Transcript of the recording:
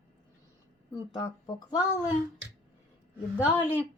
Ну так, поклали. І далі.